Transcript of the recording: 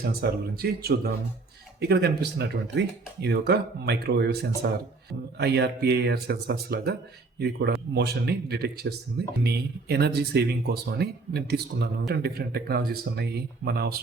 Censor గురించి చూద్దాం. ఇక్కడ కనిపిస్తున్నటువంటిది ఇది ఒక microwave censor. IR, PIR sensors లాగా ఇది కూడా మోషన్ని డిటెక్ట్ చేస్తుంది. దీన్ని ఎనర్జీ సేవింగ్ కోసం అని నేను తీసుకున్నాను. డిఫరెంట్ టెక్నాలజీస్ ఉన్నాయి మన అవసరం.